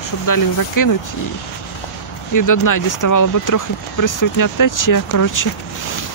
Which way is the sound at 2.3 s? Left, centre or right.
Left.